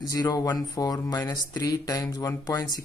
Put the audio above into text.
014 minus 3 times 1.6.